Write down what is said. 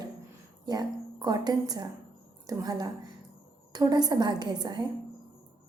या कॉटनचा तुम्हाला थोडासा भाग घ्यायचा आहे.